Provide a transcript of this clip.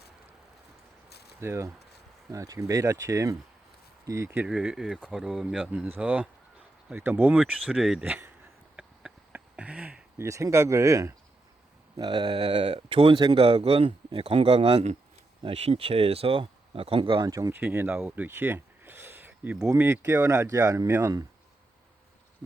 그래서 지금 매일 아침 이 길을 걸으면서 일단 몸을 추스려야 돼. 이게 생각을, 좋은 생각은 건강한 신체에서 건강한 정신이 나오듯이 이 몸이 깨어나지 않으면.